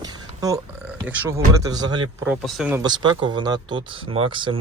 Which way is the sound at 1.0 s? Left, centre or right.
Centre.